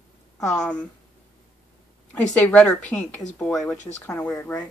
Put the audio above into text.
They say red or pink is boy, which is kind of weird, right?